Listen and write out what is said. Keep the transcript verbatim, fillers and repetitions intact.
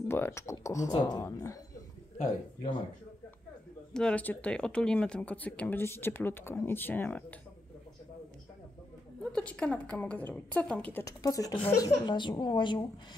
Beczku, kochany. No co ty? Hej, ziomek. Zaraz cię tutaj otulimy tym kocykiem, będzie ci cieplutko, nic się nie martw. No to ci kanapkę mogę zrobić. Co tam, kiteczku? Po coś tu właził, właził, właził?